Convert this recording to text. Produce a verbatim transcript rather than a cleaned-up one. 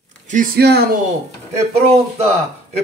Ci siamo! È pronta! È